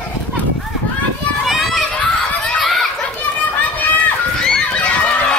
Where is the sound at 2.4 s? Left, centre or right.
Centre.